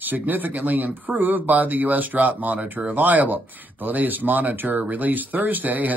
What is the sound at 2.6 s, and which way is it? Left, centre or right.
Speech, centre.